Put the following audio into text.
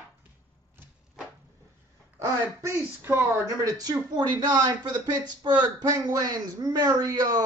All right, base card number to 249 for the Pittsburgh Penguins, Mario